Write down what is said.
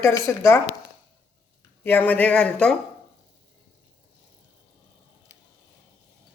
सुद्धा यामध्ये घालतो.